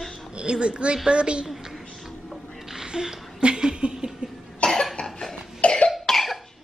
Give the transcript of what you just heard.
Is it good, buddy?